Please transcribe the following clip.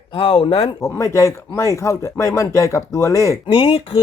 เท่านั้นผมไม่เข้าใจไม่มั่นใจกับตัวเลขนี้คือ